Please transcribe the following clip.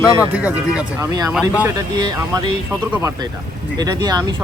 না না, ঠিক আছে, ঠিক আছে। আমি আমার এই বিষয়টা দিয়ে, আমার এই সতর্কবার্তা এটা দিয়ে আমি।